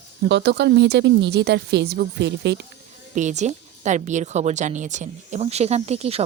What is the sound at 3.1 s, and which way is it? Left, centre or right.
A woman's voice, right.